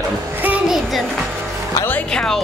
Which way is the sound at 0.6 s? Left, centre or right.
Centre.